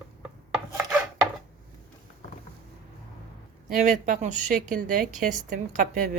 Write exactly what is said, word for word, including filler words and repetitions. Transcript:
Evet, bakın şu şekilde kestim kapya.